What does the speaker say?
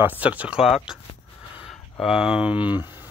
About 6 o'clock.